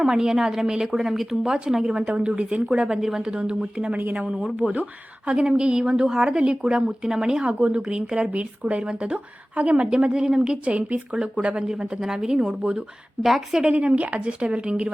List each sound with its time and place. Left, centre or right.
0.0 s a woman's voice: centre
1.7 s a woman's voice: centre
3.3 s speech: centre
3.9 s speech: right
4.2 s a woman's voice: centre
4.5 s a woman's voice: right
9.8 s speech: centre; by 11.2 s right
11.7 s a woman's voice: centre
13.2 s a woman's voice: centre
13.6 s speech: centre